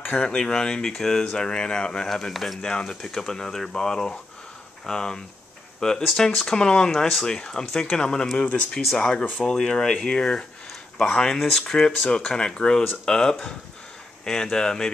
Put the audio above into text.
Currently running because I ran out and I haven't been down to pick up another bottle. But this tank's coming along nicely. I'm thinking I'm going to move this piece of Hygrophola right here behind this crypt so it kind of grows up, and maybe